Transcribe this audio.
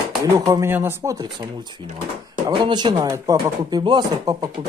Илюха у меня насмотрится мультфильмов, а потом начинает: папа, купи бластер, папа, купи.